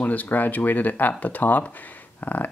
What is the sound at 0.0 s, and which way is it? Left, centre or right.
Speech, left.